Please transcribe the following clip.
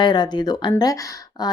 ಇರೋದು ಇದು. ಅಂದರೆ.